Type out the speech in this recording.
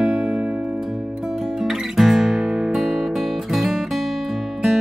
(no speech)